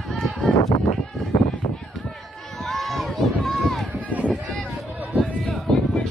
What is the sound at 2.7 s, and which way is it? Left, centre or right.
Run, centre.